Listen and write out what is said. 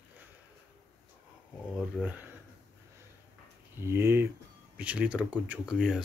और ये पिछली तरफ को झुक गया है।